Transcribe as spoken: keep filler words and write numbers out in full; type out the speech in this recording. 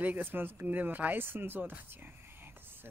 Überlegt, dass man mit dem Reis und so, dachte ich, nee, das ist ja